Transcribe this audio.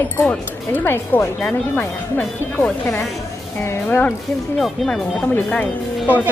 โกรธแต่พี่ใหม่โกรธอีกแล้วนะพี่ใหม่อ่ะพี่ใหม่ขี้โกรธใช่ไหมเออเมื่อพี่หยกพี่ใหม่บอกไม่ต้องมาอยู่ใกล้โกรธ。